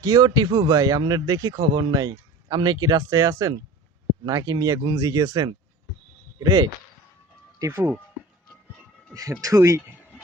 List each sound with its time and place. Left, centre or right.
0.0 s speech: right
3.0 s speech: right
4.3 s speech: right
9.1 s speech: right